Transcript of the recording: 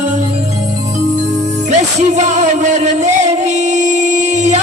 कशी वावरले मी.